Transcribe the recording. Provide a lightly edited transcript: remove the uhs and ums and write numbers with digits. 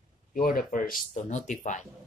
You're the first to notify.